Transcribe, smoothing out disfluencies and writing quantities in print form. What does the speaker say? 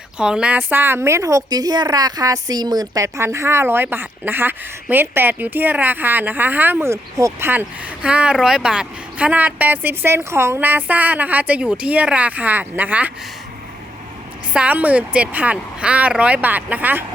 ของนาซาเมตร6อยู่ที่ราคา 48,500 บาทนะคะ เมตร8อยู่ที่ราคานะคะ 56,500 บาท ขนาด 80 เซนของนาซานะคะ จะอยู่ที่ราคานะคะ 37,500 บาทนะคะ